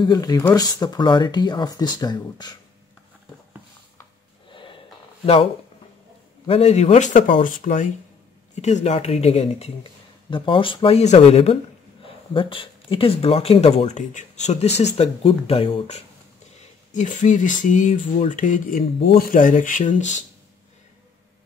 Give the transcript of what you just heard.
We will reverse the polarity of this diode. Now, when I reverse the power supply, it is not reading anything. The power supply is available, but it is blocking the voltage. So this is the good diode. If we receive voltage in both directions,